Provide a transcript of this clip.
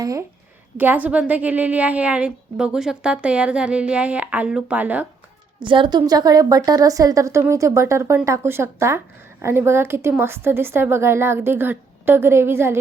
आहे. गॅस बंद केलेली आहे आणि बघू शकता तयार झालेली आहे आलू पालक. जर तुमच्याकडे बटर असेल तर तुम्ही इथे बटर पण टाकू शकता. आणि बघा किती मस्त दिसतंय बघायला, अगदी घट्ट ग्रेव्ही झाली.